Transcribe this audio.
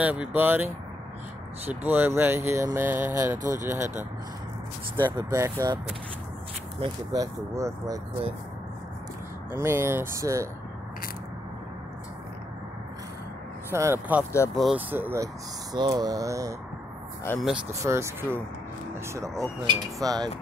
Everybody, it's your boy right here, man. I told you I had to step it back up and make it back to work right quick. I mean, shit. Trying to pop that bullshit like slow. I missed the first crew. I should have opened in 5.